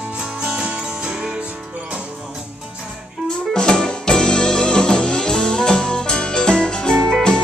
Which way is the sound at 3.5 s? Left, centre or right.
Centre.